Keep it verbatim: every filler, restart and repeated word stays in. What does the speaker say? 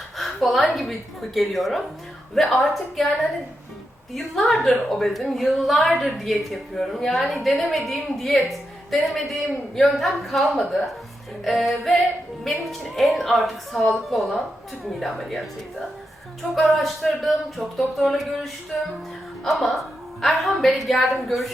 Falan gibi geliyorum. Ve artık yani hani yıllardır obezim, yıllardır diyet yapıyorum. Yani denemediğim diyet, denemediğim yöntem kalmadı. Ee, ve benim için en artık sağlıklı olan tüp mide ameliyatıydı. Çok araştırdım, çok doktorla görüştüm ama Erhan Bey'le geldim, görüştüm.